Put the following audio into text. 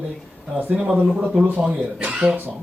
ಸಿನಿಮಾದಲ್ಲೂ ಕೂಡ ತುಳು ಸಾಂಗ್ ಇರುತ್ತೆ, folk song.